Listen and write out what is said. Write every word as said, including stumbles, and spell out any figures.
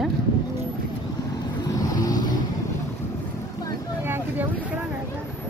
Yankide.